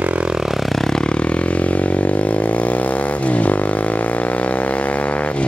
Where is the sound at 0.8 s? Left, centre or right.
Centre.